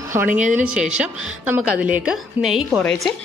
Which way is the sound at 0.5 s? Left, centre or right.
Centre.